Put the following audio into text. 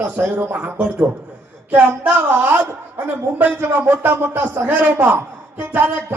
શહેરોમાં સાંભળજો કે અમદાવાદ અને મુંબઈ જેવા મોટા મોટા શહેરોમાં કે જ્યારે.